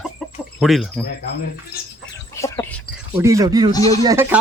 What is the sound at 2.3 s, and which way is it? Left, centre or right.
Chicken, centre.